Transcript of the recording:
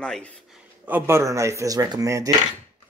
Knife. A butter knife is recommended.